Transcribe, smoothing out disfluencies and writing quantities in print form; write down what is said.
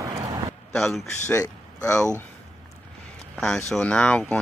That looks sick, bro. Alright, so now we're going.